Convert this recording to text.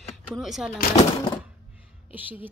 Kunoo isaan lamaanitu ishigii.